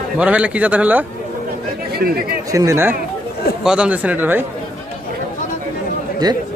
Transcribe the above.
বড় ভাইলে কি জাতের হলো? সিন্ধি। সিন্ধি না? কত দাম দিচ্ছেন এটার ভাই? জি?